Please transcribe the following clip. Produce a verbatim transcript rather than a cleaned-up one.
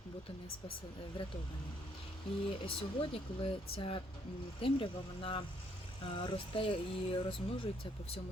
Бути не спасе... врятовані. І сьогодні, коли ця темрява, вона росте і розмножується по всьому.